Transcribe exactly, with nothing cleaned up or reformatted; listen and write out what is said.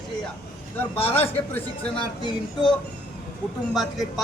तर बाराशे प्रशिक्षणार्थी इंटू कुटुंबातले.